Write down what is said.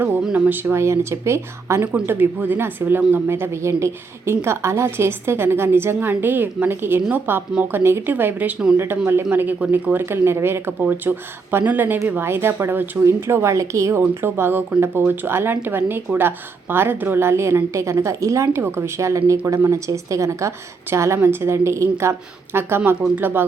ఓం నమ శివాయ అని చెప్పి అనుకుంటూ విభూదిని ఆ శివలింగం మీద వెయ్యండి. ఇంకా అలా చేస్తే కనుక నిజంగా అండి మనకి ఎన్నో పాపం, ఒక నెగిటివ్ వైబ్రేషన్ ఉండటం వల్లే మనకి కొన్ని కోరికలు నెరవేరకపోవచ్చు, పనులు అనేవి వాయిదా పడవచ్చు, ఇంట్లో వాళ్ళకి ఒంట్లో బాగోకుండా పోవచ్చు. అలాంటివన్నీ కూడా పారద్రోలాలి అని అంటే కనుక ఇలాంటి ఒక విషయాలన్నీ కూడా మనం చేస్తే కనుక చాలా మంచిదండి. ఇంకా అక్క మాకు ఒంట్లో